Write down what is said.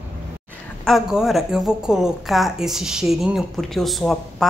Agora eu vou colocar esse cheirinho porque eu sou